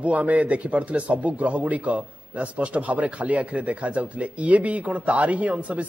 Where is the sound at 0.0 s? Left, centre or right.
Right.